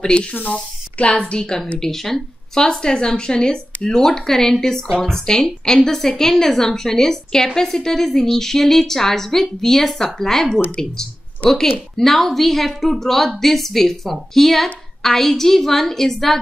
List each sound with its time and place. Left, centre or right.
0.0 s speech: centre
0.3 s speech: left
1.3 s a woman's voice: centre